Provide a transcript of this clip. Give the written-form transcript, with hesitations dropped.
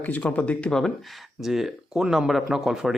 কিছুক্ষণ পর দেখতে পাবেন যে কোন নাম্বারে আপনার কল ফরওয়ার্ডিং।